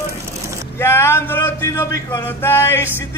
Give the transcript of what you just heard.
Για άνδρο την οπικονοτάι.